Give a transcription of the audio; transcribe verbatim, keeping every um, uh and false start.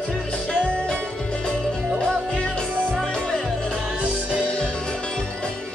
To the shed, I walk in the sunny bed and I.